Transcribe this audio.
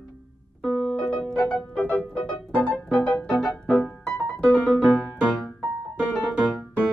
(no speech)